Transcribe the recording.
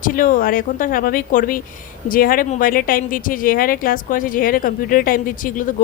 ছিল, আর এখন তো স্বাভাবিক করবেই। যে হারে মোবাইলে টাইম দিচ্ছে, যে হারে ক্লাস করাচ্ছে, যে হারে কম্পিউটারে টাইম দিচ্ছে, এগুলো তো।